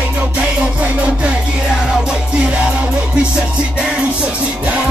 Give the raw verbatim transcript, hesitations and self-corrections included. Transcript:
No game, don't play no game. Get out our way, get out our way. We shut shit down, we shut shit down.